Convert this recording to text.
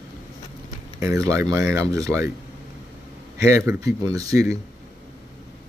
And it's like, man, I'm just like, half of the people in the city.